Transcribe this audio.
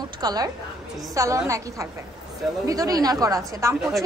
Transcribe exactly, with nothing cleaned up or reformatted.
Colour, salwar একই থাকবে, ভিতরে ইনার করা আছে। দাম পড়ছে।